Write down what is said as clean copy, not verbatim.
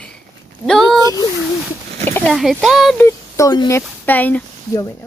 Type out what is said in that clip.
No, lähdetään nyt tonne päin. Joo, mennään.